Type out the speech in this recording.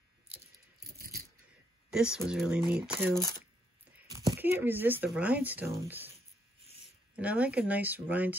This was really neat too. I can't resist the rhinestones. And I like a nice rhinestone.